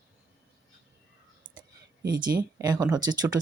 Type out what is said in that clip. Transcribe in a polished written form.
এই যে এখন হচ্ছে ছোট।